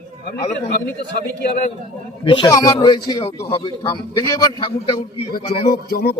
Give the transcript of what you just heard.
আপনি তো সাবিকিয়ারা ও তো আমার রয়েছে, ও তো হবে। দেখি এবার ঠাকুর ঠাকুর কি মানে। চমক চমক।